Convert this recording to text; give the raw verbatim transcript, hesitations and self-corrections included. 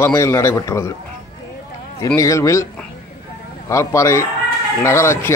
தலைமையில் நடைபெற்றது. இந்நிகழ்வில் வால்பாறை நகராட்சி.